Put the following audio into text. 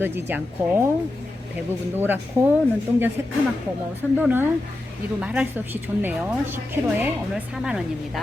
굳어지지 않고 대부분 노랗고 눈동자 새카맣고 뭐 선도는 이루 말할 수 없이 좋네요. 10kg에 오늘 4만원입니다.